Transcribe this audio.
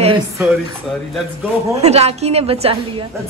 Sorry, sorry, let's go home. राखी ने बचा लिया।